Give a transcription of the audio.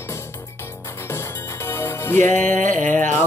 Yeah.